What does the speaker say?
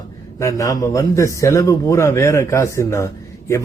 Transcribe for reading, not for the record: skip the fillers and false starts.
நாம வந்த செலவு பூரா வேற காசுன்னா.